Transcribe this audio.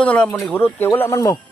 Na lang mo ni hurot kay wala man mo.